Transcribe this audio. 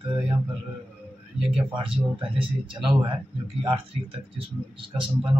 यहाँ पर यज्ञ पाठ जो पहले से चला हुआ है, जो कि 8 तारीख तक जिसका संपन्न।